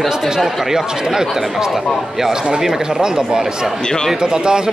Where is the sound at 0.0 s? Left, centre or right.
Centre.